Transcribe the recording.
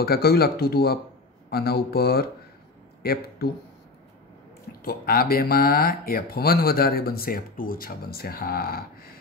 બકા, કયું લાગતું હતું આના ઉપર? F2. તો આ બેમાં F1 વધારે બનશે, F2 ઓછા બનશે. હા.